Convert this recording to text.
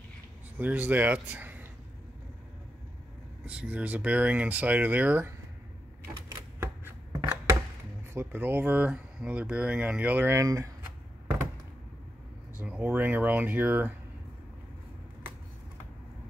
So there's that. See, there's a bearing inside of there. Flip it over, another bearing on the other end. There's an O-ring around here.